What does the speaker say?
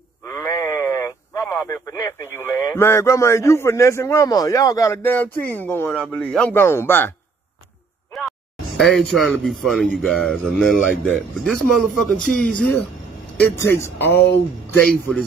Man, Grandma been finessing you, man. Man, Grandma, you finessing Grandma. Y'all got a damn team going, I believe. I'm gone. Bye. No. I ain't trying to be funny, you guys, or nothing like that. But this motherfucking cheese here, it takes all day for this.